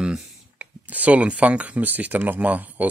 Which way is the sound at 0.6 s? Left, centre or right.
Right.